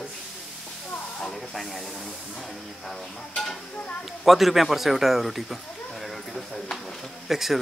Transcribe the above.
हालेर पानी हालेर मुठ्ने अनि तावामा। कति रुपियाँ पर्छ एउटा रोटीको? एउटा रोटीको 100 रुपियाँ पर्छ। 100।